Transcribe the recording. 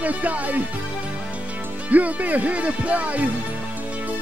Day. You and me are here to play.